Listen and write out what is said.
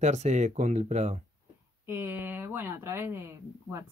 Con Del Prado? Bueno, a través de WhatsApp.